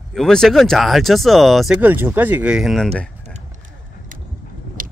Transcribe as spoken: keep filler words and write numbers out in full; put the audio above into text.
요번 세컨 잘 쳤어. 세컨 저까지 했는데.